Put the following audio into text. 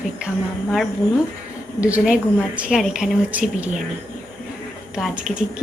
অপেক্ষা, মামার বুনু দুজনেই ঘুমাচ্ছে, আর এখানে হচ্ছে বিরিয়ানি। তো আজকে যে কি